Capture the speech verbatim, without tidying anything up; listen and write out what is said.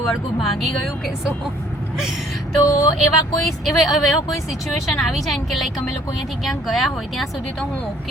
વળગું ભાગી ગયું કે શું? તો એવા કોઈ એવા એવા કોઈ સિચ્યુએશન આવી જાય ને કે લાઈક અમે લોકો અહીંયાથી ક્યાંક ગયા હોય, ત્યાં સુધી તો હું ઓકે.